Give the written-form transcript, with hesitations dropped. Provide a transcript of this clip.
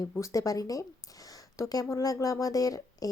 বুঝতে পারিনি। তো কেমন লাগলো আমাদের?